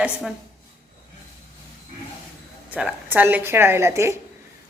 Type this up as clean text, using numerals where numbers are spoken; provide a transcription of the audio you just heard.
पण चला, चालले खेळायला ते.